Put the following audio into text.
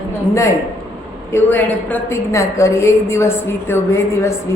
નહીં, એવું એણે પ્રતિજ્ઞા કરી. એક દિવસ વીત્યો, 2 દિવસ.